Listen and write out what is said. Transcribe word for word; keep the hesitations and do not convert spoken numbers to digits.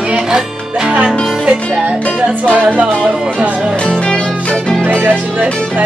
Yeah. And the hand said that, and that's why I laughed. Like, oh, maybe I should learn to play.